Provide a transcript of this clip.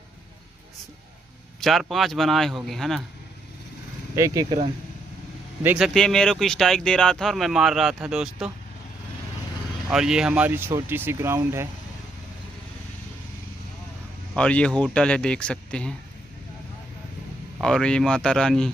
4-5 बनाए होंगे, है ना, एक एक रन। देख सकते हैं मेरे को स्ट्राइक दे रहा था और मैं मार रहा था दोस्तों। और ये हमारी छोटी सी ग्राउंड है और ये होटल है, देख सकते हैं। और ये माता रानी।